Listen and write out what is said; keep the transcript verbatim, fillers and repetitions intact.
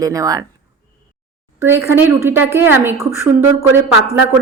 নেওয়ার। তো এখানে রুটিটাকে আমি খুব সুন্দর করে পাতলা করে।